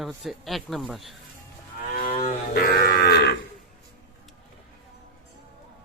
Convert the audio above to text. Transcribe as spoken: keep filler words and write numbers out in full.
হচ্ছে এক নাম্বার।